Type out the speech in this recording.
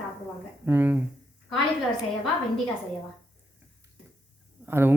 சாப்பிடுவாங்க. ம். காலிஃப்ளவர் செய்யவா, வெண்டைக்காய் செய்யவா? அது.